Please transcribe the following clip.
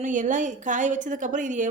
எல்லாம் காய வச்சதுக்கப்புறம் இது.